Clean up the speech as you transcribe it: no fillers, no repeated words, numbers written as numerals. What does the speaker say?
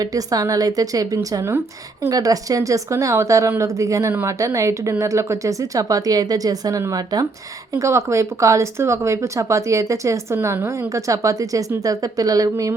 పెట్టి స్నానాలు అయితే చేపించాను. ఇంకా డ్రెస్ చేంజ్ చేసుకొని అవతారంలోకి దిగాను అనమాట. నైట్ డిన్నర్లోకి వచ్చేసి చపాతీ అయితే చేశాను అనమాట. ఇంకా ఒకవైపు కాలుస్తూ ఒకవైపు చపాతీ అయితే చేస్తున్నాను. ఇంకా చపాతీ చేసిన తర్వాత పిల్లలు మేము.